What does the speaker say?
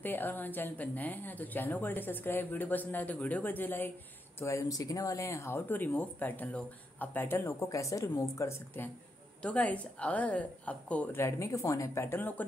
पे अगर हमारे चैनल पर नए हैं तो चैनल को कर दे सब्सक्राइब, वीडियो पसंद आए तो वीडियो कर दे लाइक। तो गाइस हम सीखने वाले हैं how to remove pattern lock. आप पैटर्न लॉक को कैसे रिमूव कर सकते हैं। तो गाइस अगर आपको Redmi के फ़ोन है, पैटर्न लॉक को